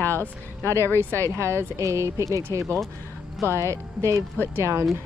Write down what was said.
House. Not every site has a picnic table, but they've put down